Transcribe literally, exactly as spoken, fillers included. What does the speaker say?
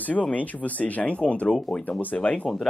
Possivelmente você já encontrou, ou então você vai encontrar.